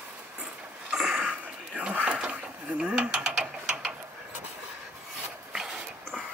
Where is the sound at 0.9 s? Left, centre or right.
Centre.